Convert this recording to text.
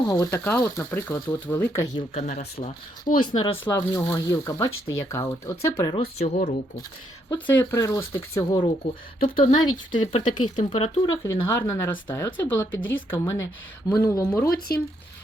Отака, от, наприклад, от велика гілка наросла. Ось наросла в нього гілка, бачите, яка от. Оце прирост цього року. Оце приростик цього року. Тобто навіть при таких температурах він гарно наростає. Оце була підрізка в мене в минулому році.